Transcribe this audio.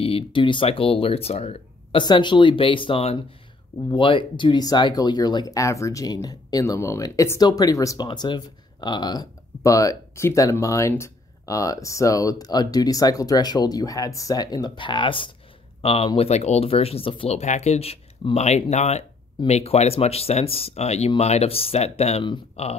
Duty cycle alerts are essentially based on what duty cycle you're like averaging in the moment. It's still pretty responsive, but keep that in mind. So a duty cycle threshold you had set in the past with like old versions of Float package might not make quite as much sense. You might have set them